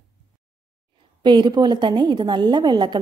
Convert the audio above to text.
പേര് പോലെ തന്നെ ഇത് നല്ല വെള്ള.